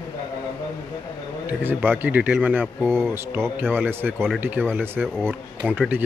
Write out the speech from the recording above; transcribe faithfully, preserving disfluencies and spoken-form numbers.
ठीक है जी। बाकी डिटेल मैंने आपको स्टॉक के हवाले से, क्वालिटी के हवाले से और क्वांटिटी के।